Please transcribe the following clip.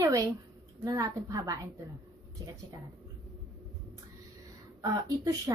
Anyway, na natin pahabain to, no? Chika-chika natin. Ito siya.